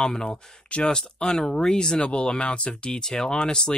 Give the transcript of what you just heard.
Just unreasonable amounts of detail. Honestly,